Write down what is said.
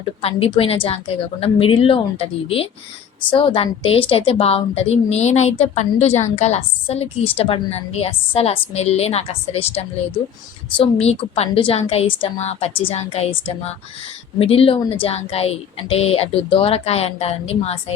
అటు పండిపోయిన జాంకాయ కాకుండా మిడిల్లో ఉంటుంది ఇది. సో దాని టేస్ట్ అయితే బాగుంటుంది. నేనైతే పండు జాంకాయలు అస్సలకి ఇష్టపడనండి, అస్సలు ఆ స్మెల్లే నాకు అస్సలు ఇష్టం లేదు. సో మీకు పండు జాంకాయ ఇష్టమా, పచ్చి జాంకాయ ఇష్టమా? మిడిల్లో ఉన్న జాంకాయ అంటే అటు దోరకాయ అంటారండి మా సైడ్.